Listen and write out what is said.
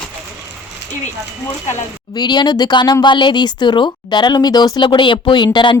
ఇవి మూడు కలర్లు. వీడియోను దుకాణం వాళ్ళే తీస్తుర్రు. ధరలు మీ దోస్తులకు కూడా ఎప్పుడు ఇంటర్ అని.